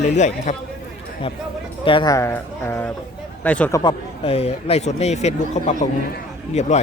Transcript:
เรื่อยๆนะครับ แต่ถ้า ไลฟ์สดเขาปรับไลฟ์สดใน Facebook เขาปรับปรุงเรียบร้อย